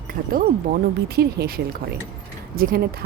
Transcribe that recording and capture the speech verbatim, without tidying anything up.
বিখ্যাত বনবীথির হেঁসেল ঘরে, যেখানে।